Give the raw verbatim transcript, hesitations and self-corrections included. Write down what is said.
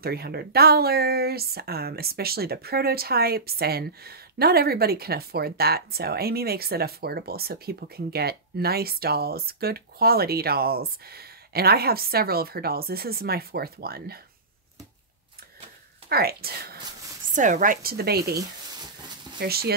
three hundred dollars, um, especially the prototypes, and not everybody can afford that. So Amy makes it affordable so people can get nice dolls, good quality dolls. And I have several of her dolls. This is my fourth one. All right, so right to the baby. Here she